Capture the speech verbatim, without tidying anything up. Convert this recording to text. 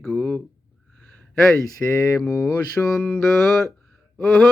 গো। এই সেমু সুন্দর ও।